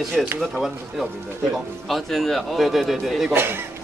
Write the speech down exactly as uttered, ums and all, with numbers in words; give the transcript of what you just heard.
谢是在台湾很有名的叶光平。哦，真的。对对对对，叶光平。